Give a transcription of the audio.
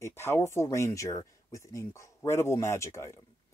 A powerful ranger with an incredible magic item.